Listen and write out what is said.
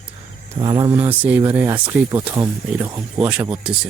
তো আমার মনে হচ্ছে এইবারে আজকেই প্রথম এইরকম কুয়াশা পড়তেছে।